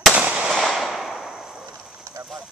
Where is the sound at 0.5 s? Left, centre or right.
Centre.